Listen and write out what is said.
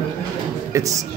It's.